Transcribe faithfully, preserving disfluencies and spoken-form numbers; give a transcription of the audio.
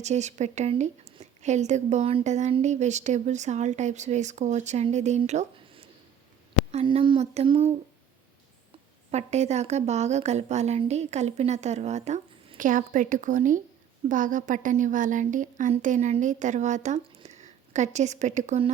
చేసి పెట్టండి, హెల్త్కి బాగుంటుందండి. Vegetables all types వేసుకోవచ్చండి దీంట్లో. అన్నం మొత్తము పట్టేదాకా బాగా కలపాలండి. కలిపిన తర్వాత క్యాప్ పెట్టుకొని బాగా పట్టనివ్వాలండి. అంతేనండి. తర్వాత కట్ చేసి పెట్టుకున్న.